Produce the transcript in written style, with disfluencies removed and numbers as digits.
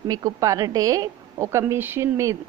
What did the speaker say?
మీకు per day ఒక machine మీద.